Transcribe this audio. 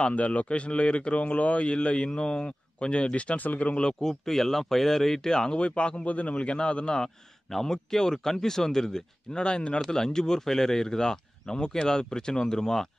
அந்த லொக்கேஷனில் இருக்கிறவங்களோ இல்லை இன்னும் கொஞ்சம் டிஸ்டன்ஸில் இருக்கிறவங்களோ கூப்பிட்டு எல்லாம் ஃபெயிலியர் ஆகிட்டு அங்கே போய் பார்க்கும்போது நம்மளுக்கு என்ன ஆகுதுன்னா நமக்கே ஒரு கன்ஃபியூஸ் வந்துடுது. என்னடா இந்த நேரத்தில் 5 போர் ஃபெயிலியர் ஆகிருக்குதா, நமக்கும் ஏதாவது பிரச்சனை வந்துருமா?